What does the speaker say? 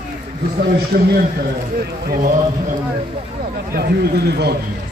Zostały ściągnięte koła, trafiły do niewoli.